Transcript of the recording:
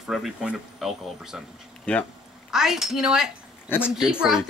For every point of alcohol percentage. Yeah. You know what? When Guy That's good for you. brought